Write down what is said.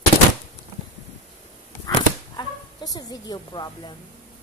There's a video problem.